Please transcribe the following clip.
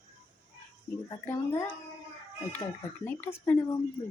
இது பார்க்குறவங்க red colour பட்டனை ப்ரெஸ் பண்ணுவோம்.